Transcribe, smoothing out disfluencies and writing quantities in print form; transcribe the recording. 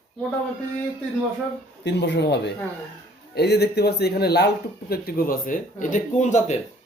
মোটামুটি 3 বছর। 3 বছর হবে। হ্যাঁ। এই যে দেখতে পাচ্ছি এখানে লাল টুকটুক একটি গোপ আছে, এটা কোন জাতের?